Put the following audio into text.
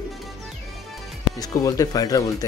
इसको बोलते हैं फाइटर बोलते हैं।